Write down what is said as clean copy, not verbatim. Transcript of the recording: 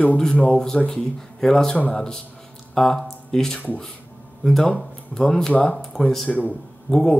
Conteúdos novos aqui relacionados a este curso. Então, vamos lá conhecer o Google.